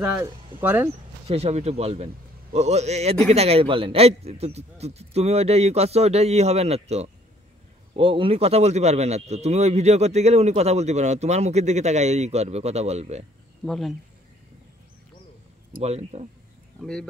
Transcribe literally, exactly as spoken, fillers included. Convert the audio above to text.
যা করেন সেসব একটু বলবেন। ও ও এদিকে তাকাই বলেন। এই তু- তু- তু- তুমি ওইটা ই করছো, ওইটা ই হবে না তো, ও উনি কথা বলতে পারবে না তো। তুমি ওই ভিডিও করতে গেলে উনি কথা বলতে পারবে না, তোমার মুখের দিকে তাকাই ই করবে, কথা বলবে। বলেন। বলেন তো। আমি।